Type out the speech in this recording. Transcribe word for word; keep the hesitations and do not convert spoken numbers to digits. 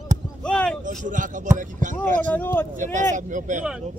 Vai! Eu jurar com a bola aqui, cara. Boa, garoto! Ia passar do meu pé.